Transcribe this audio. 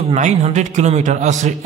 900 kilometre.